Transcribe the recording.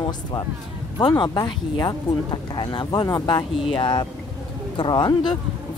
Osztva. Van a Bahia Punta Cana, van a Bahia Grand,